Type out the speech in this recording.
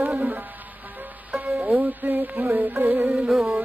وتكمل.